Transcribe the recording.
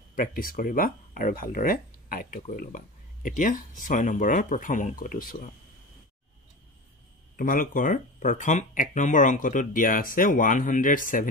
Practice কৰিবা আৰু ভালদৰে আয়ত্ব কৰি ল'বা। এতিয়া 6 নম্বৰৰ প্ৰথম অংকটো চোৱা। তোমালোকৰ প্ৰথম 1 নম্বৰ অংকটোত দিয়া আছে 100।